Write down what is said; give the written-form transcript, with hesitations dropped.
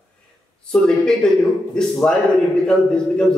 So let me tell you, this y when it becomes, this becomes